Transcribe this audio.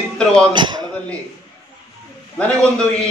ಪವಿತ್ರವಾದ ಸ್ಥಳದಲ್ಲಿ ನನಗೊಂದು ಈ.